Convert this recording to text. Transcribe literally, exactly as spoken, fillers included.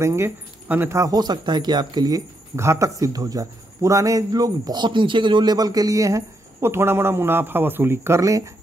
करेंगे, अन्यथा हो सकता है कि आपके लिए घातक सिद्ध हो जाए। पुराने लोग बहुत नीचे के जो लेवल के लिए हैं वो थोड़ा मोड़ा मुनाफा वसूली कर लें।